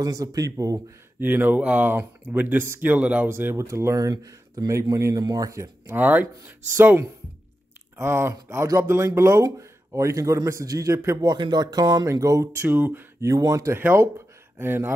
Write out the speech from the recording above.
Thousands of people, you know, with this skill that I was able to learn to make money in the market. All right. So I'll drop the link below, or you can go to mrgjpipwalking.com and go to You Want to Help, and I